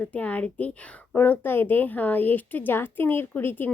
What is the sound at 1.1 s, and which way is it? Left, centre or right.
A woman's voice, left.